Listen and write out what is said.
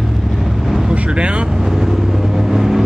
Push her down.